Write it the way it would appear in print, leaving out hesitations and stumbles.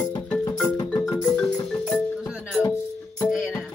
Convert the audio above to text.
Those are the notes, A and F.